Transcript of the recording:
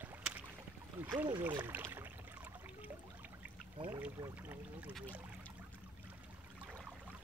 Şöyle zor. He?